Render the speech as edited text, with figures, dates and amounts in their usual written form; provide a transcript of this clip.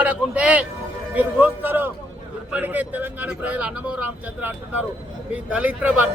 పడకుంటే మీరు చూస్తారు. ఇప్పటికే తెలంగాణ ప్రజలు అన్నమో రామచంద్ర అంటున్నారు, మీ దళిత.